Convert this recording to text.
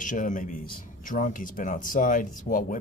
Maybe he's drunk, he's been outside, it's well.